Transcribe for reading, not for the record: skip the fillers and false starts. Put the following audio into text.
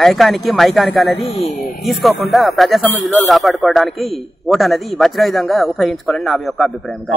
ఐకానికి మైకానికి అనేది తీసుకోకుండా ప్రజాస్వామ్య విలువలు కాపాడుకోవడానికి ఓటు అనేది వజ్రాయుధంగా ఉపయోగించుకోవాలని నా యొక్క అభిప్రాయం.